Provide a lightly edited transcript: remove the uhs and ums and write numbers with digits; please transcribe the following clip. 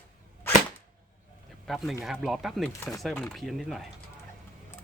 เดี๋ยวแป๊บหนึ่งนะครับ รอแป๊บหนึ่งเซนเซอร์มันเพี้ยนนิดหน่อย